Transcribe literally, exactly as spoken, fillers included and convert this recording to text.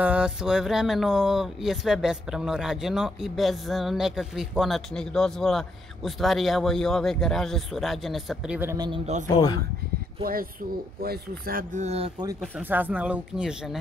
Svojevremeno je sve bespravno rađeno i bez nekakvih konačnih dozvola. U stvari, evo i ove garaže su rađene sa privremenim dozvolama koje su, koje su sad, koliko sam saznala, uknjižene.